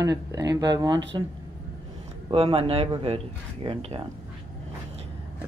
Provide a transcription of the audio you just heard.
If anybody wants them. Well, in my neighborhood here in town. I